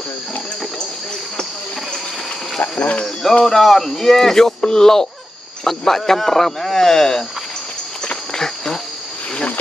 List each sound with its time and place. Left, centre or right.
2.8 s speech: left
3.4 s speech: centre
8.1 s walk: centre